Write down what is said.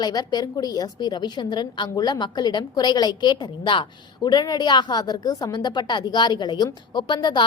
தலைவர் Perungudi SP Ravichandran அங்குள்ள மக்களிடம் குறைகளை கேட்டறிந்தார். உடனடியாக அதற்கு சம்பந்தப்பட்ட அதிகாரிகளையும் ஒப்பந்ததாரர்களையும்.